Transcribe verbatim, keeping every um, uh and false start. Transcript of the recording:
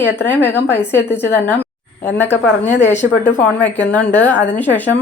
എത്രയും വേഗം പൈസ എത്തിച്ചു തന്നെ എന്നൊക്കെ പറഞ്ഞ് ദേഷ്യപ്പെട്ട് ഫോൺ വെക്കുന്നുണ്ട്. അതിനുശേഷം.